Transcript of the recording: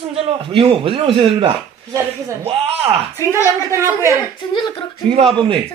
Yo, phajaro se da. Phajare, phajare. Wah! Singla khitang happa yare. Singla hapamne.